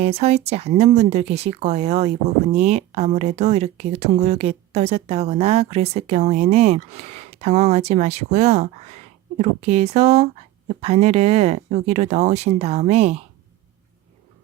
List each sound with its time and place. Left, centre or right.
0.0 s speech: centre